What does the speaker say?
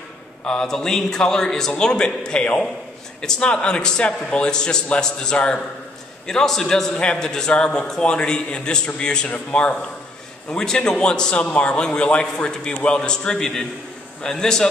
The lean color is a little bit pale. It's not unacceptable, it's just less desirable. It also doesn't have the desirable quantity and distribution of marbling. And we tend to want some marbling. We like for it to be well distributed. And this